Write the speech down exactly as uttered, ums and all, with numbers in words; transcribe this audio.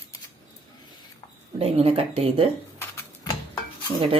ഇവിടെ ഇങ്ങനെ കട്ട് ചെയ്ത് ഇവിടെ.